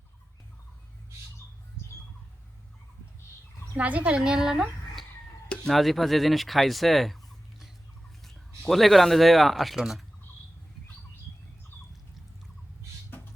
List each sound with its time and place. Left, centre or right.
3.8 s a woman's voice: centre
5.5 s turkey: centre
8.2 s speech: centre